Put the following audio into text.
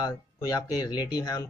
कोई आपके रिलेटिव हैं।